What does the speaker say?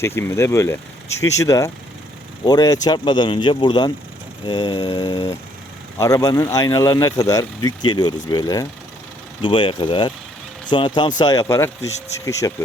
Çekimi de böyle. Çıkışı da oraya çarpmadan önce buradan arabanın aynalarına kadar dik geliyoruz böyle. Dubai'ye kadar. Sonra tam sağ yaparak çıkış yapıyoruz.